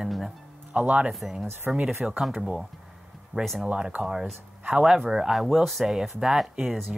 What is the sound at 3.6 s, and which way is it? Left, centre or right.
Speech, centre.